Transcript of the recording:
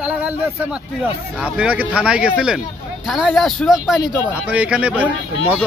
গালাগাল দিচ্ছে, মারতে যাচ্ছে। আপনারা কি থানায় গেছিলেন? থানায় যাওয়ার সুযোগ পাইনি তো ভাই। আপনারা এখানে।